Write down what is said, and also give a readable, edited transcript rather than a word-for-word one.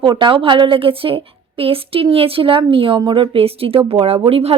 ওটাও ভালো লেগেছে। পেস্ট্রি নিয়েছিলাম, মিও আমোরের পেস্ট্রি তো বরাবরই ভালো।